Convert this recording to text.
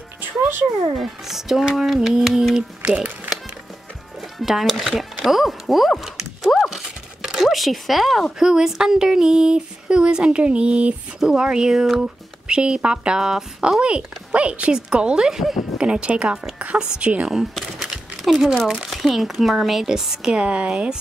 Treasure! Stormy day. Diamond tiara. Oh, woo, woo, woo, she fell. Who is underneath? Who is underneath? Who are you? She popped off. Oh, wait, wait, she's golden? I'm gonna take off her costume and her little pink mermaid disguise.